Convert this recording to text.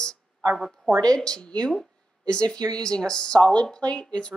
Are reported to you is if you're using a solid plate, it's